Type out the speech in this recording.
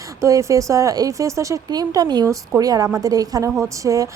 তো এই ফেস ওয়াশের ক্রিমটা আমি ইউজ করি। আর আমাদের এইখানে হচ্ছে